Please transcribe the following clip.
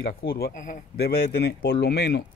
La curva debe de tener por lo menos